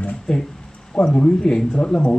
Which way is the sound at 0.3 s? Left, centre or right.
Centre.